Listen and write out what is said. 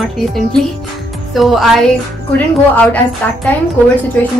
Not recently. So I couldn't go out as that time COVID situation.